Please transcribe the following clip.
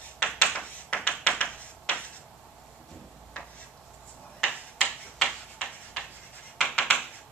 Five.